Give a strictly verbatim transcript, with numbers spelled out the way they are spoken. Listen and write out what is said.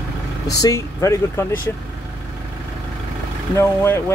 The seat, very good condition. No way.